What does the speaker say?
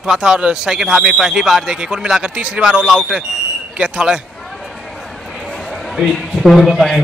हुआ था और सेकंड हाफ में पहली बार देखे, कुल मिलाकर तीसरी बार ऑल आउट कैथल। स्कोर बताएं।